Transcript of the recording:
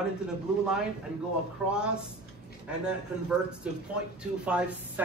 Into the blue line and go across, and that converts to 0.25 seconds.